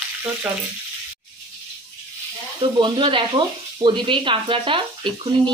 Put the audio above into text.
তো চলো। তো বন্ধুরা দেখো, প্রদীপ এই কাঁকড়াটা এক্ষুনি।